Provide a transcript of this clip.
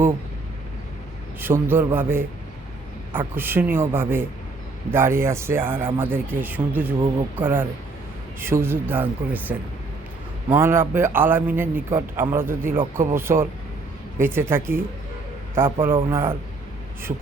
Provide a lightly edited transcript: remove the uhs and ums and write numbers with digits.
খুব সুন্দরভাবে আকর্ষণীয়ভাবে দাঁড়িয়ে আছে আর আমাদেরকে সৌন্দর্য উপভোগ করার সুযোগ দান করেছেন। মহান রাব্বুল আলামিনের নিকট আমরা যদি লক্ষ বছর বেঁচে থাকি, তারপরে ওনার।